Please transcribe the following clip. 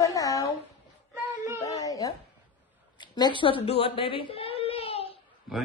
For now. Bye. Yeah? Make sure to do what, baby?